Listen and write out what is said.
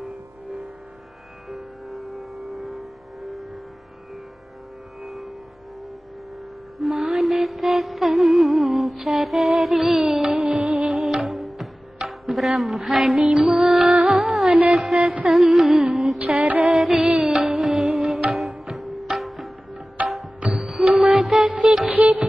ಮಾನಸ ಸಂಚರರೇ ಬ್ರಹ್ಮಣಿ ಮಾನಸ ಸಂಚರರೇ ಮದಸಿಖಿ.